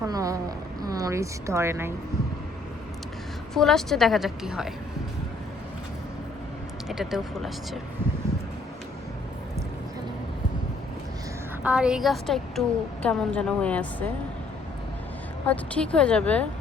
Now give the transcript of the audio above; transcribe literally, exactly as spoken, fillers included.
এখনো মরিচ ধরে নাই, ফুল আসছে, দেখা যাক কি হয়। এটাতেও ফুল আসছে। আর এই গাছটা একটু কেমন যেন হয়ে আছে, হয়তো ঠিক হয়ে যাবে।